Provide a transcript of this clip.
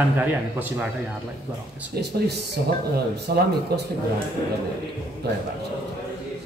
जानकारी हामी पछिबाट यहाँहरूलाई गराउनेछौँ। यसपालि सलामी कसले ग्रहण गर्ने तय भएको छ?